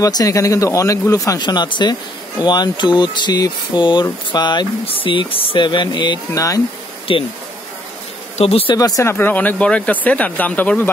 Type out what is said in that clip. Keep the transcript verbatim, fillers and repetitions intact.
পাচ্ছেন এখানে কিন্তু অনেকগুলো ফাংশন আছে, one two three four five six seven eight nine ten. তো বুঝতে পারছেন আপনারা, অনেক বড় একটা সেট, আর দামটা পড়বে।